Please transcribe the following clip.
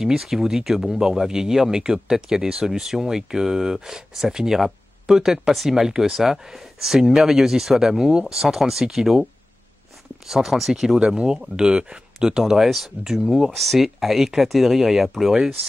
Qui vous dit que bon, bah, on va vieillir, mais que peut-être qu'il y a des solutions et que ça finira peut-être pas si mal que ça. C'est une merveilleuse histoire d'amour, 136 kilos, 136 kilos d'amour, de tendresse, d'humour, c'est à éclater de rire et à pleurer.